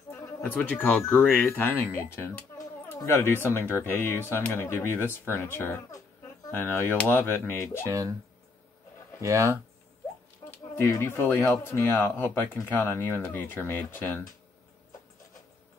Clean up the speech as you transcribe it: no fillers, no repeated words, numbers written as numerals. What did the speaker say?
That's what you call great timing, Maid-chan. I've got to do something to repay you, so I'm going to give you this furniture. I know you'll love it, Maid-chan. Yeah? Dude, you fully helped me out. Hope I can count on you in the future, Maid-chan.